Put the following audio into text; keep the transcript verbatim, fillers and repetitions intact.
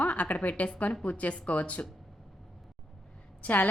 అక్కడ పెట్టేసుకొని పూజ చేసుకోవచ్చు. చాలా.